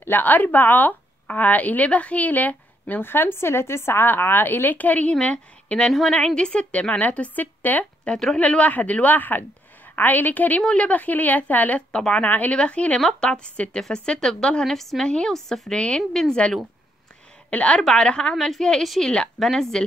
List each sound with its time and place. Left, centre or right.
0.0 s a woman's voice: left
5.9 s speech: centre
6.2 s speech: centre; by 8.1 s left
8.1 s speech: centre
8.4 s a woman's voice: left
11.9 s speech: left
12.3 s a woman's voice: left
12.5 s speech: left
14.6 s speech: centre
15.0 s speech: centre
15.7 s speech: centre
18.3 s speech: centre